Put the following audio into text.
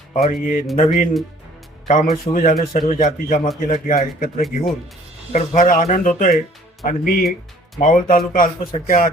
और हे नवीन कामं सुरू झाले सर्व जाती जमातीला एकत्र घेऊन, तर फार आनंद होतोय. आणि मी मावळ तालुका अल्पसंख्याक.